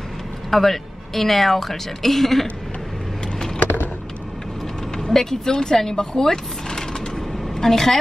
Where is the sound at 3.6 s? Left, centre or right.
Left.